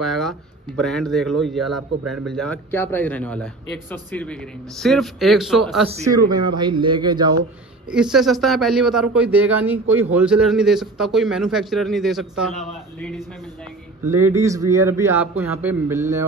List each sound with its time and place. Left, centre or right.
0.0 s a man's voice: centre
6.0 s speech: centre
7.9 s a man's voice: centre
14.3 s a man's voice: centre